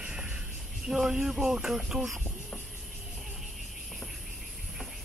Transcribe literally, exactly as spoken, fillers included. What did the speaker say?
Я ебал картошку.